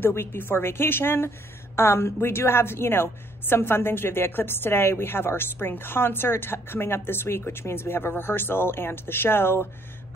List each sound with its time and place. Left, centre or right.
0.0 s a woman's voice: left